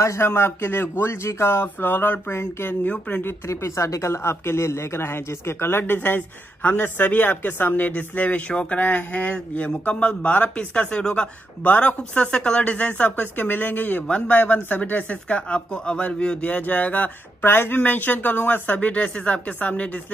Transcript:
आज हम आपके लिए गुल जी का फ्लोरल प्रिंट के new printed 3 piece article आपके लिए लेकर आए हैं, जिसके कलर डिजाइन हमने सभी आपके सामने डिस्प्ले में शो कराए हैं। ये मुकम्मल 12 पीस का सेट होगा, 12 खूबसूरत से कलर डिजाइन आपको इसके मिलेंगे। ये one by one सभी ड्रेसेस का आपको ओवरव्यू दिया जाएगा, प्राइस भी मेंशन करूंगा, सभी ड्रेसेस आपके सामने डिस्प्ले।